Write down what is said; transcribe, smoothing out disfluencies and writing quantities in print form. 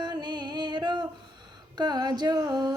રોકજો.